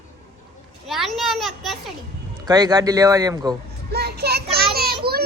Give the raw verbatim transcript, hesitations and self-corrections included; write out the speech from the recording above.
રાની અને કેસરી. કઈ ગાડી લેવાની એમ કહું?